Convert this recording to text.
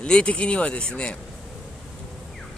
霊的にはですね。